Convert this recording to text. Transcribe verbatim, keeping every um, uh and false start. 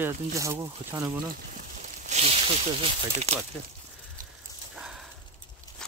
하든지 하고 그렇지 않으면은 철수해서 가야 될 것 같아요.